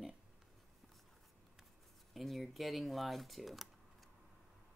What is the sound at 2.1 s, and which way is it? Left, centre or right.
Speech, centre.